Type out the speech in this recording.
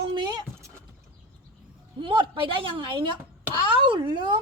รงนี้ หมดไปได้ยังไงเนี่ย เอ้าลืม